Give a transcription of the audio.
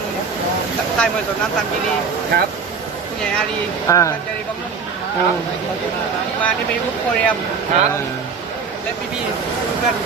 ค่ายมวยสวนน้ำตันคีรี ครับ ผู้ใหญ่อารี ตันจรีบำรุง มาที่เป็นวุฒิโคเรียม ครับ และพี่ๆเพื่อน